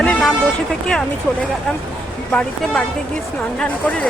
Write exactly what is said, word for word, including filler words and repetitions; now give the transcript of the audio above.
না বসে থেকে আমি চলে গেলাম বাড়িতে। বাড়িতে গিয়ে স্নান টান করে।